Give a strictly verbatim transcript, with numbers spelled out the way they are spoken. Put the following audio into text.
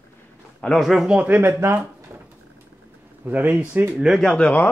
Alors, je vais vous montrer maintenant. Vous avez ici le garde-robe.